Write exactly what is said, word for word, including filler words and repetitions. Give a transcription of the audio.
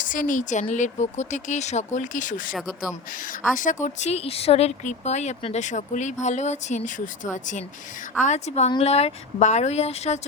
সেন এই চ্যানেলের পক্ষ থেকে সকলকে সুস্বাগতম। আশা করছি ঈশ্বরের কৃপায় আপনারা সকলেই ভালো আছেন, সুস্থ আছেন। আজ বাংলার বারোই আষাঢ়।